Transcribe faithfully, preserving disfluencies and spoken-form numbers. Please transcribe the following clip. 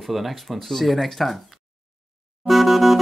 For the next one soon. See you next time.